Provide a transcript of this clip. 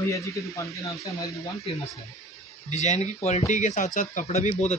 भैया जी की दुकान के नाम से हमारी दुकान फेमस है। डिजाइन की क्वालिटी के साथ साथ कपड़ा भी बहुत।